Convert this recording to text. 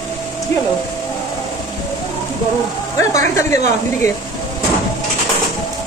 কি হলো? কি গরম! ওরে পাখাটা চালিয়ে দেবা দিদিকে।